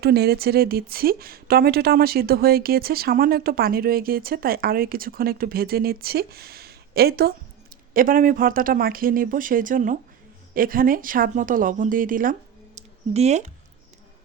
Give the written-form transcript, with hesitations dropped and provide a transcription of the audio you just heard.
একটু নেড়ে চেড়ে দিচ্ছি। টমেটোটা আমার সিদ্ধ হয়ে গিয়েছে, সামান্য একটু পানি রয়ে গিয়েছে, তাই আরও কিছুক্ষণ একটু ভেজে নিচ্ছি। এই তো এবার আমি ভর্তাটা মাখিয়ে নেব, সেই জন্য এখানে স্বাদ মতো লবণ দিয়ে দিলাম। দিয়ে